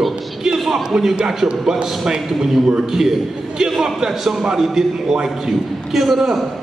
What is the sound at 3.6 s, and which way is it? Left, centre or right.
A man's voice, centre.